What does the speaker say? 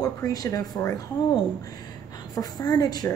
Appreciative for a home, for furniture.